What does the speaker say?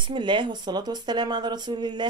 بسم الله والصلاة والسلام على رسول الله.